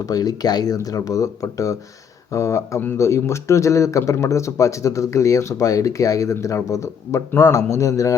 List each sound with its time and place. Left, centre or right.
0.1 s speech: left